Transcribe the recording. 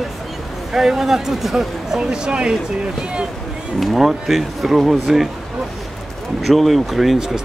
Хай вона тут залишається. Мати рогози. Бджоли українська.